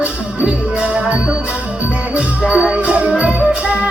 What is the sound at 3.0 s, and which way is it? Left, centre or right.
Music, centre.